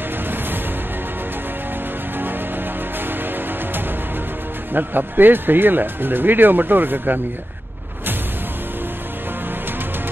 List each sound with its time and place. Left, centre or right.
4.7 s speech: right